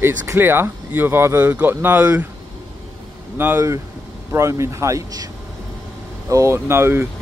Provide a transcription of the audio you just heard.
It's clear you have either got no bromine H or no